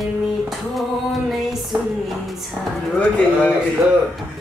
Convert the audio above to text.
मिठो नै सुनिन्छ। Okay.